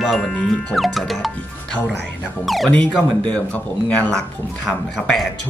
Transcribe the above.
ว่าวันนี้ผมจะได้อีกเท่าไหร่นะผมวันนี้ก็เหมือนเดิมครับผมงานหลักผมทำนะครับ8 ชั่